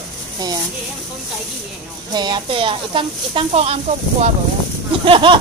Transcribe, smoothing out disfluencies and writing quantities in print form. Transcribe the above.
嘿啊。嘿啊，对啊，会当讲暗阁歌无啊。